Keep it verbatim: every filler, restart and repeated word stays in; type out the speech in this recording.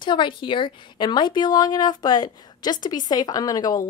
Till right here. It might be long enough, but just to be safe, I'm gonna go a